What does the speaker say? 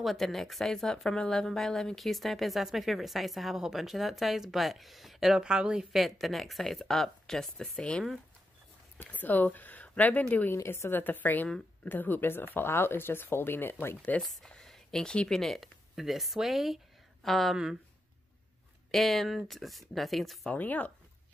What the next size up from 11 by 11 QSnap is. That's my favorite size. I have a whole bunch of that size, but it'll probably fit the next size up just the same. So what I've been doing is so that the frame, the hoop doesn't fall out, is just folding it like this and keeping it this way. And nothing's falling out.